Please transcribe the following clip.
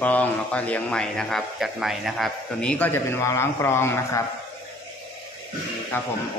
กรองแล้วก็เลี้ยงใหม่นะครับ จัดใหม่นะครับ ตัวนี้ก็จะเป็นวาล์วล้างกรองนะครับ นี่ครับผม